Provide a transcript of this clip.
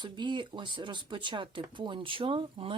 Собі ось розпочати пончо.